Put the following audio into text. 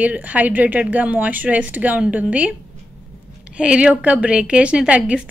హైడ్రేటెడ్గా, మాయిశ్చరైజ్డ్గా ఉంటుంది. హెయిర్ యొక్క బ్రేకేజ్ని తగ్గిస్తుంది.